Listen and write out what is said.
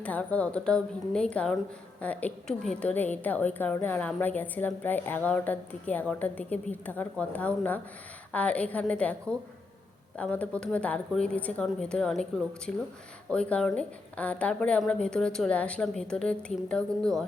থাকার কথা অতটাও ভিড় নেই, কারণ একটু ভেতরে এটা, ওই কারণে। আর আমরা গেছিলাম প্রায় 11টার দিকে, 11টার দিকে ভিড় থাকার কথাও না। আর এখানে দেখো আমাদের প্রথমে দাঁড় করিয়ে দিয়েছে, কারণ ভেতরে অনেক লোক ছিল ওই কারণে। তারপরে আমরা ভেতরে চলে আসলাম। ভেতরের থিমটাও কিন্তু।